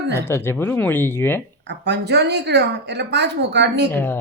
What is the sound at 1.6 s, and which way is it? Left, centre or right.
Speech, right.